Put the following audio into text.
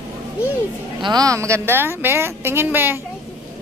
Oh, maganda. Be, tingin be.